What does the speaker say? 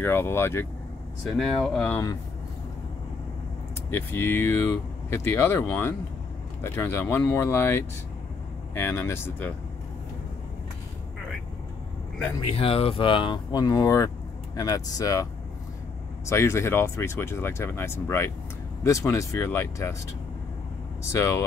Figure out the logic. So now, if you hit the other one, that turns on one more light, and then this is the, all right. Then we have one more, and that's, so I usually hit all three switches. I like to have it nice and bright. This one is for your light test. So